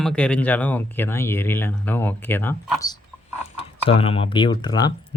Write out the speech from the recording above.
நமக்கு எரிஞ்சாலும் ஓகே தான், எரியலைனாலும் ஓகே தான். ஸோ அதை நம்ம அப்படியே விட்டுறலாம்.